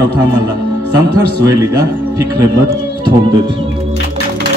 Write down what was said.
ამალა ზამთარს ველი და ფიქრებად ვთოვდებ.